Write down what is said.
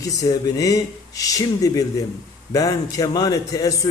Sebebini şimdi bildim. Ben kemale teessür.